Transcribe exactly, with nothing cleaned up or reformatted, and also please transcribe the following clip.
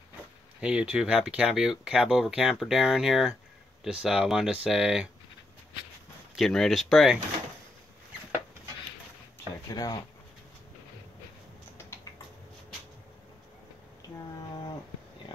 Hey YouTube, happy cab, cab over camper Darren here. Just uh, wanted to say, getting ready to spray. Check it out. Yeah,